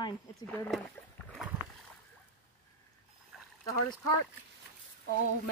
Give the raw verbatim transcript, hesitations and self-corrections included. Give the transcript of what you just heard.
It's a good one. The hardest part, oh man.